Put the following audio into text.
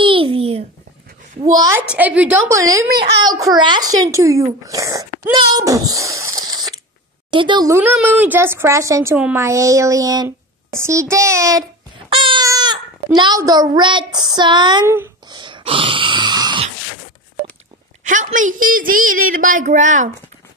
You. What? If you don't believe me, I'll crash into you. No! Did the lunar moon just crash into my alien? Yes, he did. Ah! Now the red sun. Help me, he's eating my ground.